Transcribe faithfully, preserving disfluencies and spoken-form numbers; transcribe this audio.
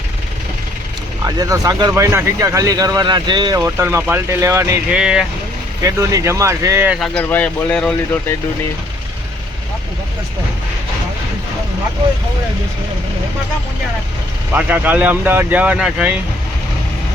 આજે તો સાગરભાઈના ખીચા ખાલી કરવાના છે, હોટલમાં પાલટી લેવાની છે, તેડુની જમા છે. સાગરભાઈએ બોલેરો લીધો તેડુની. પાકું કમલેશભાઈ, માગો ખવડાવી દેશો યાર તમે, એમાં કામ ઊંઝા. પાછા કાલે અમદાવાદ જવાના છે.